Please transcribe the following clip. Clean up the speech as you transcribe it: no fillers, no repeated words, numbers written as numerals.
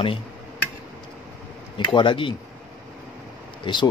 Ni. Ni kuah daging. Esok.